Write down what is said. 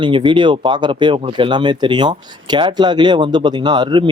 நீங்கள் வீடியோ பார்க்குறப்பே உங்களுக்கு எல்லாமே தெரியும். கேட்லாக்லேயே வந்து பார்த்தீங்கன்னா.